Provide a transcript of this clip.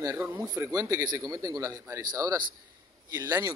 Un error muy frecuente que se cometen con las desmalezadoras y el daño.